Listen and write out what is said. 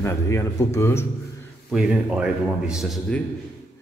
Nədir? Yəni bu bör bu evin aid olan bir hissəsidir.